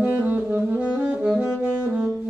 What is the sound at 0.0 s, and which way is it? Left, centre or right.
Saxophone, right.